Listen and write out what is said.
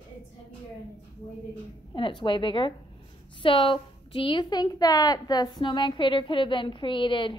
It's heavier and it's way bigger. And it's way bigger? So do you think that the snowman crater could have been created